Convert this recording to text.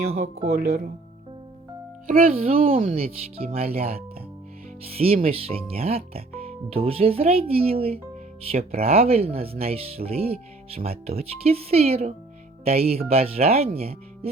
Кольору. Розумнички, малята, всі мишенята дуже зраділи, що правильно знайшли шматочки сиру, та їх бажання.